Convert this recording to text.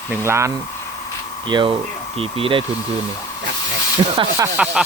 1 ล้าน เกี่ยวกี่ปีได้ทุนคืนเนี่ย